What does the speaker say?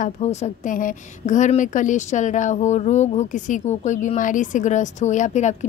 आप हो सकते हैं। घर में कलेश चल रहा हो, रोग हो किसी को, कोई बीमारी से ग्रस्त हो, या फिर आपकी।